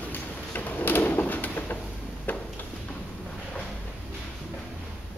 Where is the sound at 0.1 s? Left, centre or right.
Left.